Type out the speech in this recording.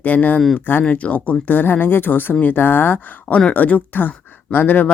때는 간을 조금 덜 하는 게 좋습니다. 오늘 어죽탕 만들어.